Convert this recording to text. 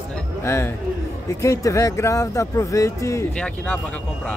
Né? É. E quem tiver grávida, aproveite. E vem aqui na banca comprar.